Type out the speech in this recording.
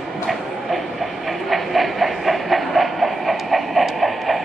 (no speech)